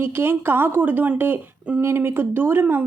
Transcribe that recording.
మీకేం కాకూడదు అంటే నేను మీకు దూరం.